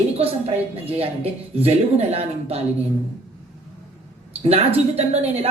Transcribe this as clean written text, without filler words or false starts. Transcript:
దేనికోసం ప్రయత్నం చేయాలంటే వెలుగును ఎలా నింపాలి, నేను నా జీవితంలో నేను ఎలా